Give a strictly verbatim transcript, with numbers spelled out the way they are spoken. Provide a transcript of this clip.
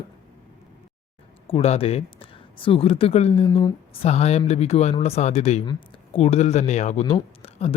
കൂടാതെ സുഹൃത്തുക്കളിൽ നിന്നും സഹായം ലഭിക്കുവാനുള്ള സാധ്യതയും കൂടുതൽ തന്നെയാകുന്നു. അത്.